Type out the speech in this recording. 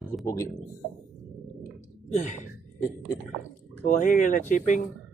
Si Pugi. Wahi la shipping.